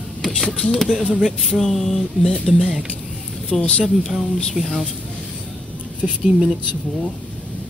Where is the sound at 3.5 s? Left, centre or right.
Left.